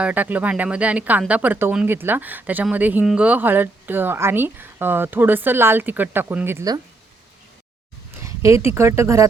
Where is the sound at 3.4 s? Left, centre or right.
Right.